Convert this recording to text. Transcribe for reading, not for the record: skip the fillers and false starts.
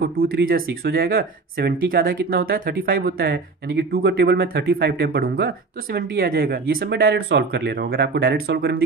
2 3 जा 6 हो जाएगा, 70 का आधा कितना होता है 35 होता है, यानी कि 2 का टेबल मैं 35 टाइम पढ़ूंगा तो 70 आ जाएगा। ये सब मैं डायरेक्ट सॉल्व कर ले रहा हूँ, अगर आपको डायरेक्ट सॉल्व करने में।